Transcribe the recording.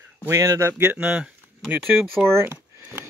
We ended up getting a new tube for it.